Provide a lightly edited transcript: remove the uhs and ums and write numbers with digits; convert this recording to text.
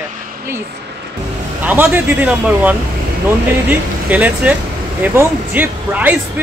Please. আমাদের দিদি number 1 নন্দিনীদি খেলেছে এবং যে প্রাইস।